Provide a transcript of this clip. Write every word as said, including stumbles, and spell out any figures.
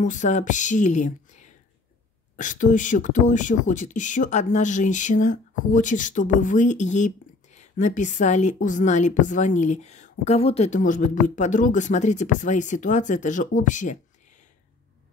Сообщили. Что еще? Кто еще хочет? Еще одна женщина хочет, чтобы вы ей написали, узнали, позвонили. У кого-то это, может быть, будет подруга. Смотрите по своей ситуации, это же общее.